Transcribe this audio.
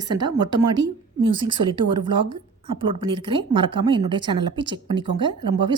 ரீசெண்டாக மொட்டை மாடி மியூசிக் சொல்லிட்டு ஒரு vlog upload பண்ணியிருக்கிறேன். மறக்காமல் என்னுடைய சேனலில் போய் செக் பண்ணிக்கோங்க. ரொம்பவே.